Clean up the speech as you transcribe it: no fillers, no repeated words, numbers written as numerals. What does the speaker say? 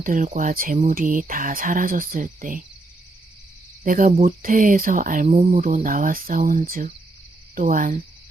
들과 재물이 다 사라졌을 때 내가 모태에서 알몸으로 나왔사온즉 또한.